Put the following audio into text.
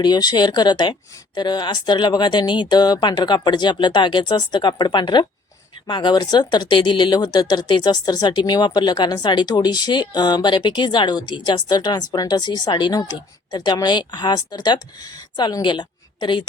Video share करत आहे. तर अस्तरला बघा, त्यांनी इथं पांढरं कापड जे आपलं ताग्याचं असतं कापड पांढरं मागावरचं, तर ते दिलेलं होतं. तर तेच अस्तरसाठी मी वापरलं, कारण साडी थोडीशी बऱ्यापैकी जाड होती, जास्त ट्रान्सपरंट अशी साडी नव्हती, तर त्यामुळे हा अस्तर त्यात चालून गेला. तर इथं.